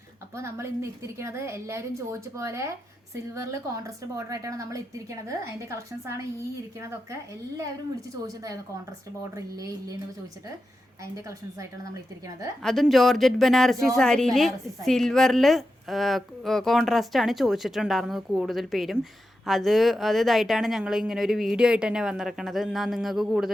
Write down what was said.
അപ്പോൾ നമ്മൾ ഇന്ന് എത്തിയിരിക്കണത് എല്ലാവരും ചോദിച്ച പോലെ സിൽവറിൽ കോൺട്രാസ്റ്റ് ബോർഡർ ആയിട്ടാണ് നമ്മൾ എത്തിയിരിക്കണത്. അതിന്റെ കളക്ഷൻസ് ആണ് ഈ ഇരിക്കണതൊക്കെ. എല്ലാവരും വിളിച്ച് ചോദിച്ചിട്ടുണ്ടായിരുന്നു കോൺട്രാസ്റ്റ് ബോർഡർ ഇല്ലേ ഇല്ലേ എന്ന് ചോദിച്ചിട്ട്. അതിന്റെ കളക്ഷൻസ് ആയിട്ടാണ് നമ്മൾ എത്തിയിരിക്കണത്. അതും ജോർജറ്റ് ബനാറസി സാരിയിൽ സിൽവറിൽ കോൺട്രാസ്റ്റ് ആണ് ചോദിച്ചിട്ടുണ്ടായിരുന്നത് കൂടുതൽ പേരും. അത് ഇതായിട്ടാണ് ഞങ്ങൾ ഇങ്ങനെ ഒരു വീഡിയോ ആയിട്ട് തന്നെ വന്നിറക്കണത്. എന്നാൽ നിങ്ങൾക്ക് കൂടുതൽ.